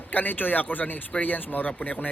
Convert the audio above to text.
Kani, Choy, ako sa ni experience mao ra po ni ako na.